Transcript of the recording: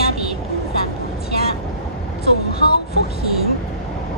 啉三轮车，总号复兴。